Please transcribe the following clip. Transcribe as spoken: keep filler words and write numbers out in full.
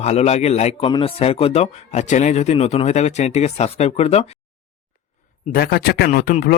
ভালো লাগে like, comment ও share করে দাও। আর চ্যানেল যদি নতুন হয়ে থাকে, চ্যানেলটিকে সাবস্ক্রাইব করে দাও। দেখা হচ্ছে একটা নতুন ভ্লগ।